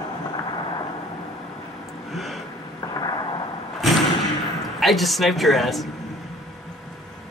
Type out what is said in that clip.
I just sniped your ass.